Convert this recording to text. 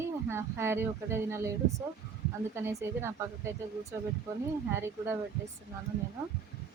Harry ఒకటే తినలేడు. So అందుకనేసి అయితే నా పక్కకైతే కూర్చోబెట్టుకొని హ్యారీ కూడా పెట్టేస్తున్నాను నేను.